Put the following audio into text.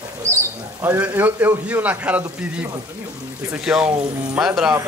Olha, eu rio na cara do perigo. Esse aqui é o mais brabo.